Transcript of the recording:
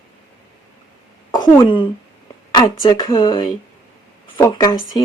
คุณอาจจะเคย โฟกัสที่